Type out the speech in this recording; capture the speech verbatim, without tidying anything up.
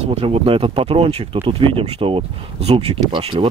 Смотрим вот на этот патрончик, то тут видим, что вот зубчики пошли. Вот.